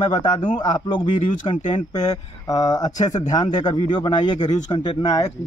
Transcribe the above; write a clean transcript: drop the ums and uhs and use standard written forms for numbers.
मैं बता दूं, आप लोग भी रीयूज कंटेंट पे अच्छे से ध्यान देकर वीडियो बनाइए कि रीयूज कंटेंट ना आए।